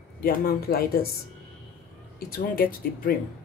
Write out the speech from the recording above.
the amount like this. It won't get to the brim.